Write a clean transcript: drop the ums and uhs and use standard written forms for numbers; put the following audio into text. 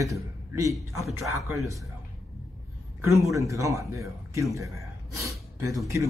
배들이 앞에 쫙 깔렸어요. 그런 물에는 들어가면 안 돼요. 기름 때문에. 배도 기름.